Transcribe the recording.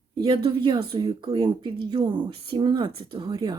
Я дов'язую клин підйому 17-го ряду.